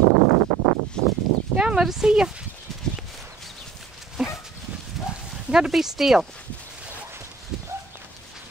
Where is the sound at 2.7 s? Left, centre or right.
Centre.